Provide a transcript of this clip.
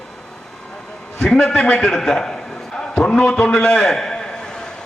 சின்னத்தை மீட்டெடுத்தார். 91ல.